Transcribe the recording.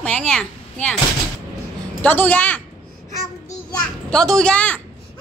Mẹ nghe, nghe. Cho tôi ra. Không đi ra. Cho tôi ra.